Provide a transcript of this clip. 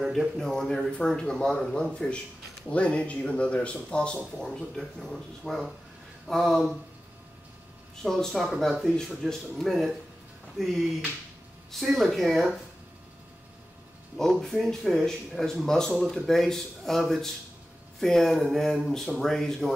Dipnoan. They're referring to the modern lungfish lineage, even though there are some fossil forms of dipnoans as well. So let's talk about these for just a minute. The coelacanth, lobe-finned fish, has muscle at the base of its fin and then some rays going